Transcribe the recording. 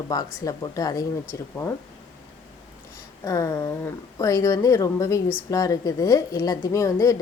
பாக்ஸில் போட்டு அதையும் வச்சுருப்போம். இது வந்து ரொம்பவே யூஸ்ஃபுல்லாக இருக்குது. எல்லாத்தையுமே வந்து.